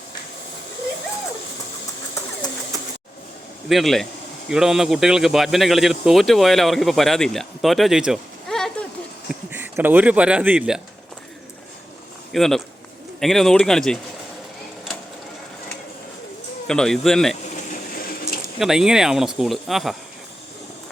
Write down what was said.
ഇത് കണ്ടില്ലേ, ഇവിടെ വന്ന കുട്ടികൾക്ക് ബാഡ്മിൻ്റൺ കളിച്ചിട്ട് തോറ്റു പോയാലും അവർക്കിപ്പോൾ പരാതിയില്ല. തോറ്റോ ജയിച്ചോ? കണ്ടോ, ഒരു പരാതിയില്ല. ഇതുണ്ടോ, എങ്ങനെയൊന്ന് ഓടിക്കാണിച്ചേ. കണ്ടോ, ഇത് തന്നെ. കണ്ടോ, ഇങ്ങനെയാവണം സ്കൂള്. ആഹാ.